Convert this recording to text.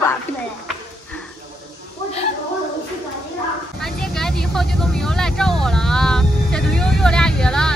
俺姐干弟好久都没有来找我了啊，这都有约俩月了。